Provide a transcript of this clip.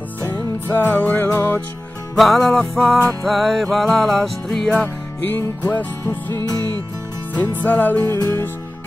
Senza orologio, balla la fata e balla la stria in questo sito, senza la luce.